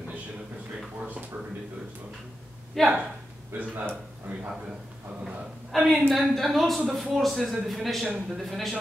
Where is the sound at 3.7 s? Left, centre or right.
Right.